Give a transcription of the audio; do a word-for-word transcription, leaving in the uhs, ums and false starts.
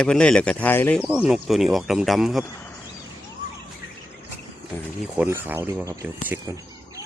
เพิ่นเลยแล้วก็ทายเลยโอ้นกตัวนี้ออกดำๆครับ อ่ามีขนขาวด้วยวะครับเดี๋ยวเช็คก่อน